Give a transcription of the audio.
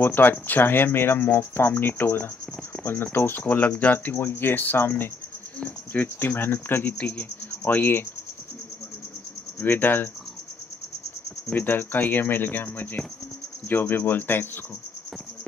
वो तो अच्छा है मेरा मॉब फार्म नहीं तोड़ा, वरना तो उसको लग जाती वो ये सामने जो इतनी मेहनत करी थी ये। और ये विदर का ये मिल गया मुझे, जो भी बोलता है इसको।